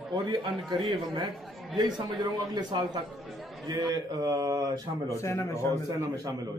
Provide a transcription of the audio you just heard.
और ये अनकरीब, मैं यही समझ रहा हूँ, अगले साल तक ये शामिल हो सेना में शामिल हो।